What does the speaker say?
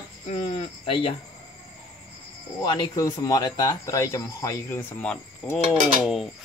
អីយ៉ាអូអានេះគ្រឿងសមុទ្រឯតាត្រីចំហុយគ្រឿងសមុទ្រអូ។